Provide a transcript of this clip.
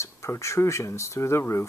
Protrusions through the roof.